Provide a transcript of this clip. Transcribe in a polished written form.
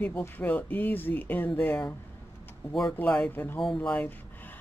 People feel easy in their work life and home life.